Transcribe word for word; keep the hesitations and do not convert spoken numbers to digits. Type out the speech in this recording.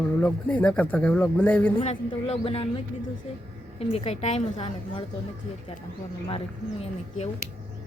Vlog બનાવી ન કરતા કે વ્લોગ બનાવી નહીં. હમણાંથી તો વ્લોગ બનાવવાનું મૂકી દીધું છે, કેમ કે કંઈ ટાઈમ જ આને મળતો નથી અત્યારના ફોનમાં. મારે હું એને કેવું.